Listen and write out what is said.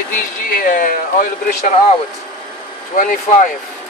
DG oil pressure out 25.